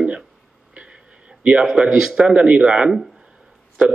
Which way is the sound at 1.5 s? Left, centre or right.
Centre.